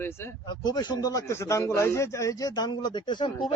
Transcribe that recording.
খুবই সুন্দর লাগতেছে ধানগুলো। এই যে ধানগুলো দেখতেছেন, খুবই।